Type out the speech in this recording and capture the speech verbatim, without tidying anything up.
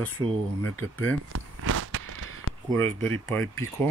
Ceasul N T P cu Raspberry Pi Pico.